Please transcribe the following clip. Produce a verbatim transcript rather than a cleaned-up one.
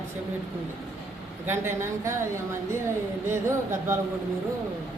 సేపు పెట్టుకుంది. గంట అయినాక ఏమంది, లేదు గద్వాల పోండి మీరు.